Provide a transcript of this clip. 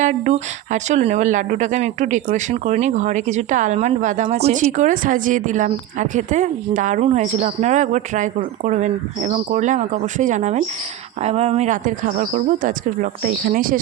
লাড্ডু। আর চলুন এবার লাড্ডুটাকে আমি একটু ডেকোরেশন করে নিই। ঘরে কিছুটা আলমন্ড বাদাম আছে, কুচি করে সাজিয়ে দিলাম। আর খেতে দারুণ হয়েছিল। আপনারাও একবার ট্রাই করবেন এবং করলে আমাকে অবশ্যই জানাবেন। এবার আমি রাতের খাবার করব। তো আজকের ব্লগটা এখানেই শেষ।